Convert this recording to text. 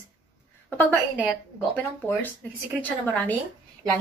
Kapag mainit, go-open ang pores, nagsisecrete siya ng maraming langis.